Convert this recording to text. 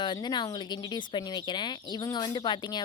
வந்து நான் உங்களுக்கு இன்ட்ரடியூஸ் பண்ணி வைக்கிறேன். இவங்க வந்து பார்த்தீங்க.